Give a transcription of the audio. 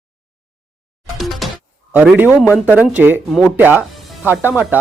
Radio मनतरंगचे मोठ्या थाटामाटात.